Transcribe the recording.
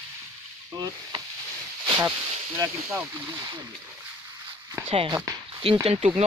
เออ ครับ เวลากินข้าวกินเยอะกว่าเพื่อนเลย ใช่ครับ กินจนจุกน